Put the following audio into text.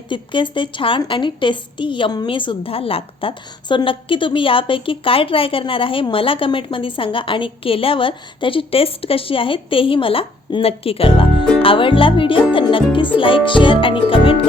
तितकेच ते छान आणि टेस्टी यम्मीसुद्धा लागतात. सो नक्की तुम्ही यापैकी काय ट्राय करणार आहे मला कमेंटमध्ये सांगा आणि केल्यावर त्याची टेस्ट कशी आहे तेही मला नक्की कळवा. आवडला व्हिडिओ तर नक्कीच लाईक, शेअर आणि कमेंट.